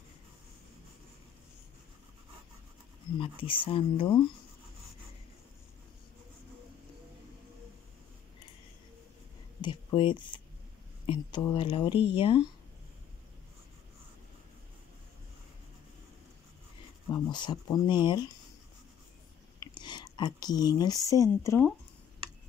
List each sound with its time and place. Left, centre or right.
3.2 s speech: left
9.6 s speech: centre
17.1 s speech: centre
19.6 s speech: centre